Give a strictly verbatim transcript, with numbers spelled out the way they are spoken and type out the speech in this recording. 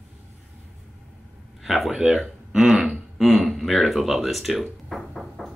Halfway there. Mmm, mmm, Meredith would love this too.